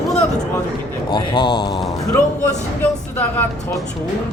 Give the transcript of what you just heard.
너무나도 좋아졌기 때문에 아하. 그런 거 신경 쓰다가 더 좋은.